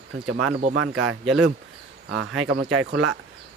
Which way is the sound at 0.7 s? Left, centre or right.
Right.